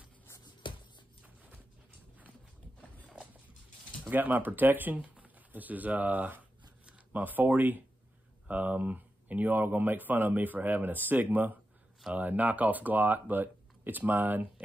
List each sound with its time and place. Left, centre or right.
4.1 s speech: right
4.9 s shuffling cards: right
5.5 s speech: right